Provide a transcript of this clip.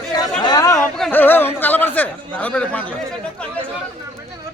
కలపడితే. పంటలు.